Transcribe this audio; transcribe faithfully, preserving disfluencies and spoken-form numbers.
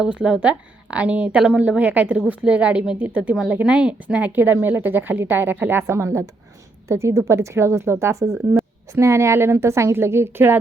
घुसला होता आणि त्याला म्हणलं, भैया, काहीतरी घुसलं आहे गाडीमध्ये. तर ती म्हणलं की नाही स्नेहा, किडा मेला त्याच्या खाली, टायराखाली, असं म्हणला तो. तर ती दुपारीच खिळा घुसला होता असं न स्नेहाने आल्यानंतर सांगितलं की खिळा.